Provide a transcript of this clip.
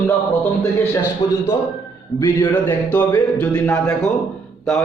তোমরা প্রথম থেকে শেষ পর্যন্ত ভিডিওটা দেখতে হবে, যদি না দেখো তাহলে।